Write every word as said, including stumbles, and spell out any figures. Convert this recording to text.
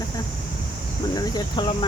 นะคะ มันไม่ใช่ทรมาน